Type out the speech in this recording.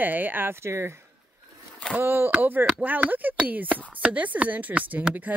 After, oh, over, wow, look at these. So this is interesting because